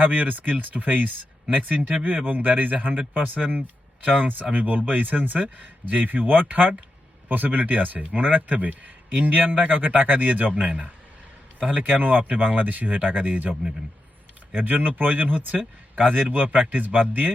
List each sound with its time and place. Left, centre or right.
0.0 s speech: right
11.6 s speech: right
14.6 s speech: right